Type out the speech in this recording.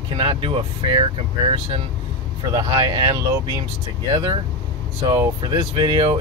Cannot do a fair comparison for the high and low beams together. So for this video,